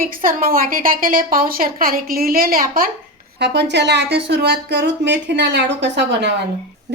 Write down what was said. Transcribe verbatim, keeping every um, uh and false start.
मिक्सरमा वाटी टाकेले, पावशेर खारीक लिहिलेले आपण. आपण चला आता सुरुवात करूत मेथीना लाडू कसा बनावाना.